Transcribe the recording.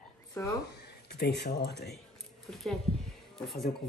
Sou? Tu tem sorte aí. Por quê? Vou fazer um